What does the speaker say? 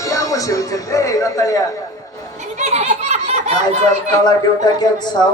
या गोष्टी विचारते रताळ्या. काय काळा देवटा.